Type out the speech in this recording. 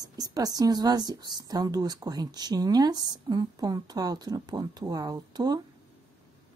Espacinhos vazios. Então, duas correntinhas, um ponto alto no ponto alto.